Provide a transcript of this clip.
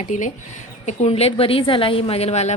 हे कुंडलेत बरी जाला ही मागीर वाला.